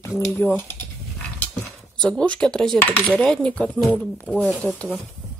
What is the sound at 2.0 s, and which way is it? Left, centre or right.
Speech, centre.